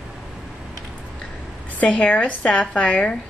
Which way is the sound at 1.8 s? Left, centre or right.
Centre.